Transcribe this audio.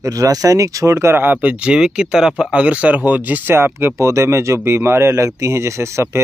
रासायनिक छोड़कर आप जैविक की तरफ अग्रसर हो, जिससे आपके पौधे में जो बीमारियां लगती हैं, जैसे सफ़ेद।